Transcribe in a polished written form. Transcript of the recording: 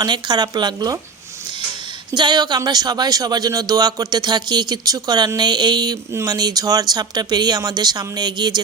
অনেক খারাপ লাগলো। যাই হোক, আমরা সবাই সবার জন্য দোয়া করতে থাকি, কিচ্ছু করার নেই। এই মানে ঝড় ঝাপটা পেরিয়ে আমাদের সামনে এগিয়ে যেতে।